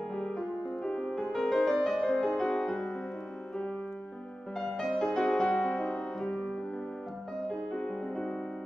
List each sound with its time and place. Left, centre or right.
0.1 s music: centre
4.6 s music: centre